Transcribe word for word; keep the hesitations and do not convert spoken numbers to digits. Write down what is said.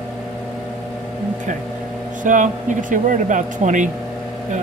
Okay, so you can see we're at about twenty.